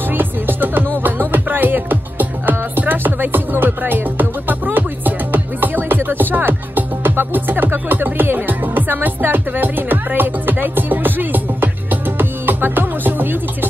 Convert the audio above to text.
Жизни, что-то новое, новый проект. Страшно войти в новый проект, но вы попробуйте, вы сделаете этот шаг, побудьте там какое-то время, самое стартовое время в проекте, дайте ему жизнь, и потом уже увидите,